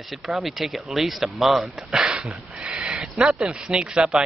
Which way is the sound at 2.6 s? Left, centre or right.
Centre.